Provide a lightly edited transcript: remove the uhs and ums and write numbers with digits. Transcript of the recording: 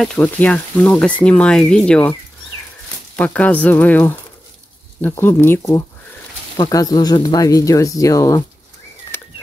Вот я много снимаю видео, показываю, да, клубнику показывала, уже два видео сделала.